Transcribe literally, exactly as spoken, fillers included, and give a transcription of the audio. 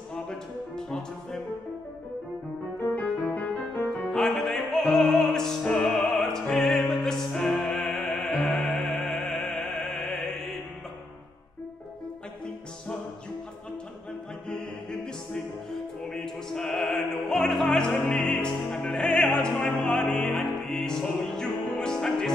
Harbored part of them, and they all served him the same. I think, sir, you have not done well by me in this thing, for me to send one thousand leagues and lay out my money and be so used and